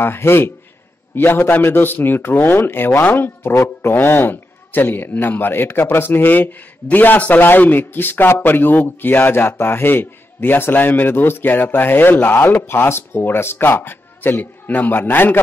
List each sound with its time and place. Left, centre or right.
0.0 s a man's voice: left